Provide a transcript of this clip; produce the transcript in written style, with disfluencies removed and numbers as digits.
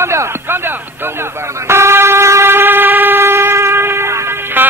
Calm down, calm down. Don't move.